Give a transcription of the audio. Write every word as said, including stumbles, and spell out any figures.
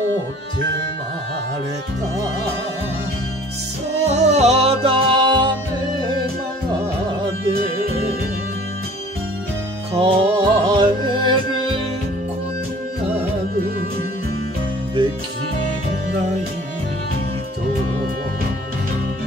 てまれた定めまで変えることなどできないと。